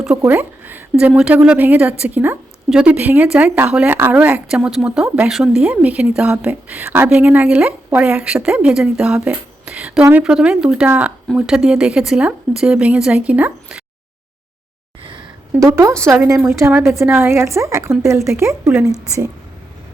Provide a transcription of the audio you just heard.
দুটো করে যে মুইঠাগুলো ভেঙে যাচ্ছে কিনা। যদি ভেঙে যায় তাহলে আরও 1 চামচ মতো বেসন দিয়ে মেখে নিতে হবে, আর ভেঙে না গেলে পরে একসাথে ভেজে নিতে হবে। তো আমি প্রথমে দুইটা মুইঠা দিয়ে দেখেছিলাম যে ভেঙে যায় কিনা। দুটো সয়াবিনের মুইঠা আমার ভেজে নেওয়া হয়ে গেছে, এখন তেল থেকে তুলে নিচ্ছি।